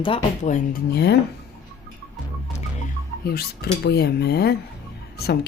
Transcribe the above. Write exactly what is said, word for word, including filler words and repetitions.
Da obłędnie. Już spróbujemy. Są.